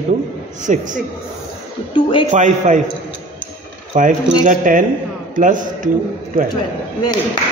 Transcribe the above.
To 6. 2x. 5 5 5 2 za 10 plus 2 12. Very good.